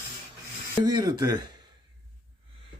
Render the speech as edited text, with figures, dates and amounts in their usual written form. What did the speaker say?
Вірите,